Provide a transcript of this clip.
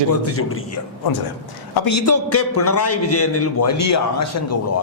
എത്തിച്ചുകൊണ്ടിരിക്കുകയാണ്. മനസ്സിലായോ? അപ്പൊ ഇതൊക്കെ പിണറായി വിജയനിൽ വലിയ ആശങ്ക ഉളവാക്കും.